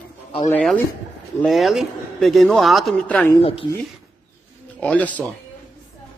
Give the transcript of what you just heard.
A Lely, peguei no ato me traindo aqui. Olha só.